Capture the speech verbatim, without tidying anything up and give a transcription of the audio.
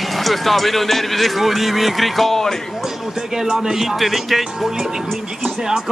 Tõsta minu närvideks, mu nimi Grigori. Elutegelane. Intelligent. Poliitik mingi ise.